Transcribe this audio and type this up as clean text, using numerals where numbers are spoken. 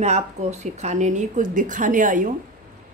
मैं आपको सिखाने नहीं, कुछ दिखाने आई हूँ।